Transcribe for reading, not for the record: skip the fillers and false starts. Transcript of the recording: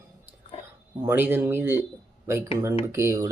மனிதன் மீது வைக்கும் நம்பிக்கையை விட.